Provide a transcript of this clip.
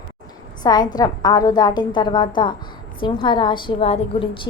సాయంత్రం 6 దాటిన తర్వాత సింహరాశి వారి గురించి.